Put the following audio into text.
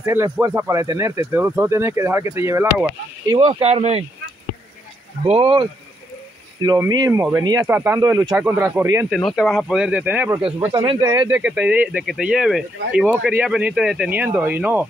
Hacerle fuerza para detenerte, solo tienes que dejar que te lleve el agua. Y vos, Carmen, vos lo mismo, venías tratando de luchar contra la corriente, no te vas a poder detener porque supuestamente es de que te lleve y vos querías venirte deteniendo y no.